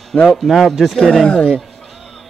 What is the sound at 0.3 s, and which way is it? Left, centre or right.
Speech, centre.